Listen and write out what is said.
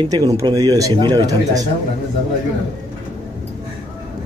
Con un promedio de 100.000 habitantes.